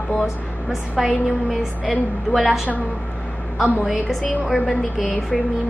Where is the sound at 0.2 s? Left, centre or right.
Centre.